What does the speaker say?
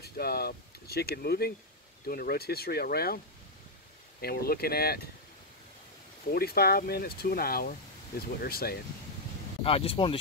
The chicken moving, doing the rotisserie around, and we're looking at 45 minutes to an hour is what they're saying. I just wanted to